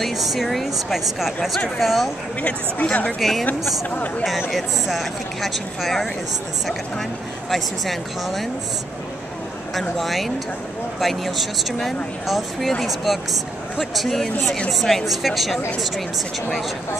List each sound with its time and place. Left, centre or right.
0.0 s speech: centre
2.4 s speech: left
3.2 s speech: centre
4.5 s speech: centre
7.5 s speech: centre
9.8 s speech: centre